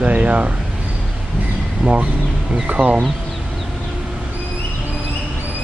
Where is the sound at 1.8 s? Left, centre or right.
Right.